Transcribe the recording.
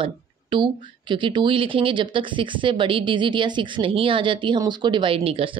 1 2, क्योंकि 2 ही लिखेंगे जब तक 6 से बड़ी डिजिट या 6 नहीं आ जाती हम उसको डिवाइड नहीं कर सकते।